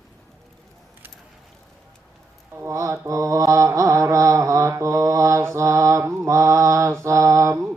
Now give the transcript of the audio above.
Bhagavato arahato sammāsam